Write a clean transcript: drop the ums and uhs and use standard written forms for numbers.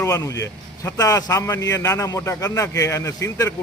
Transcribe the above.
કરવાનું છે, છતાં સામાન્ય નાના મોટા કરી નાખે અને 70.